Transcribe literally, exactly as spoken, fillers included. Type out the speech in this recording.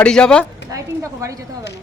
বাড়ি যাবা? লাইটিং দেখো, বাড়ি যেতে হবে না।